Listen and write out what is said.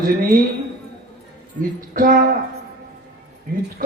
इतका इतका.